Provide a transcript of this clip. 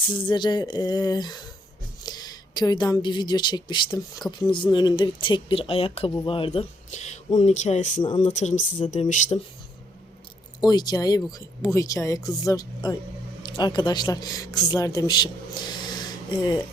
Sizlere köyden bir video çekmiştim. Kapımızın önünde tek bir ayakkabı vardı. Onun hikayesini anlatırım size demiştim. O hikaye bu hikaye kızlar, ay, arkadaşlar, kızlar demişim.